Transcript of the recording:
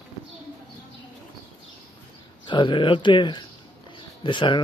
Sacerdotes de Sagrado.